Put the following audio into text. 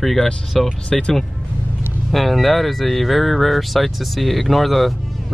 For you guys, so stay tuned. And that is a very rare sight to see. Ignore the